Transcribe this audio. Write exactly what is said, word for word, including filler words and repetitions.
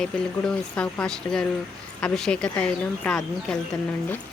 పెళ్లిగూడెం ఇస్సాకు pastor గారు అభిషేక తైలం ప్రార్థనకి వెళ్తున్నామండి.